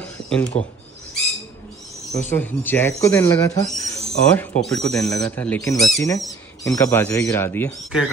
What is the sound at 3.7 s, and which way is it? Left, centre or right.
Owl, centre.